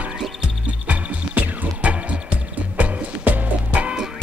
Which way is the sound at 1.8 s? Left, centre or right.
Right.